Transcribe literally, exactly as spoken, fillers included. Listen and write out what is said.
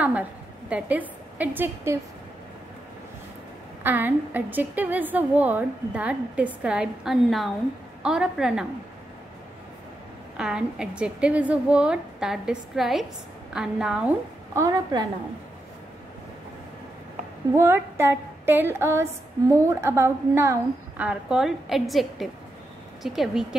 Grammar, that is adjective. And adjective is the word that describe a noun or a pronoun. An adjective is a word that describes a noun or a pronoun. Word that tell us more about noun are called adjective. ठीक है, we can.